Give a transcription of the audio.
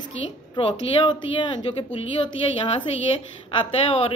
इसकी ट्रोक्लिया होती है जो कि पुली होती है, यहाँ से ये आता है और